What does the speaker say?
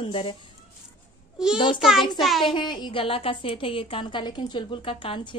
सुंदर है। दोस्तों देख सकते हैं ये गला का सेट है, ये कान का, लेकिन चुलबुल का कान।